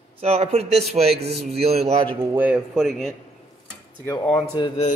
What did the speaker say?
So I put it this way because this was the only logical way of putting it, to go onto the